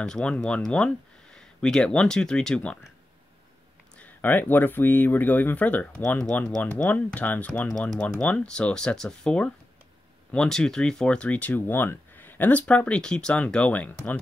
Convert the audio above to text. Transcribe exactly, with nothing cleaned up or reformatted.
Times one, one, one, we get one, two, three, two, one. All right, what if we were to go even further? one, one, one, one times one, one, one, one, so sets of four. one, two, three, four, three, two, one. And this property keeps on going. one,